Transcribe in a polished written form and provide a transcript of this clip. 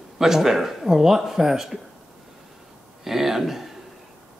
Much better. A lot faster. And